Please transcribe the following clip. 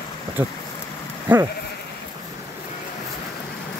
Тут.